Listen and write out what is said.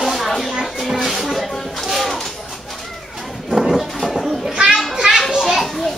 Can't touch it.